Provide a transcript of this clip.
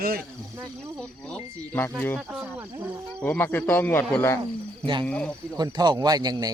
มักอยู่ 64 มักอยู่ โอ้ มักแต่ต่องวดพุ่นละ ยังคนท่องว่ายังไง